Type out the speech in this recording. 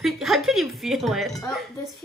How can you feel it? Oh, this.